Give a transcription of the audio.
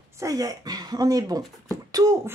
Ça y est, on est bon. Tout.